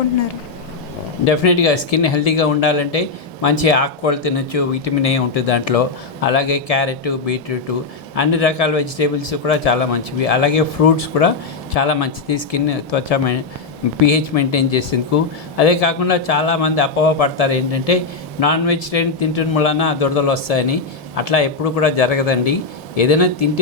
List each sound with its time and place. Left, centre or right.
1.2 s a man's voice: left